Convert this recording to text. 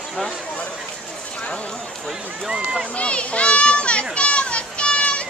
Huh? I don't know. Well, he was yelling timeout as far as he could hear.